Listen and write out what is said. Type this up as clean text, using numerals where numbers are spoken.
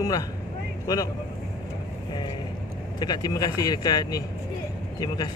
Umrah. Seronok. Cakap terima kasih dekat ni. Terima kasih.